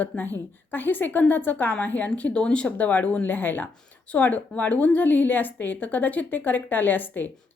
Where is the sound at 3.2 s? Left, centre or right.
Left.